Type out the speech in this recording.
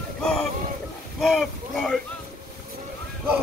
Left, left, right.